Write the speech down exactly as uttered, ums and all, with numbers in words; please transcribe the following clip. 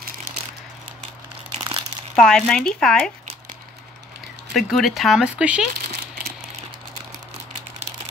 five ninety-five. The Gudetama squishy.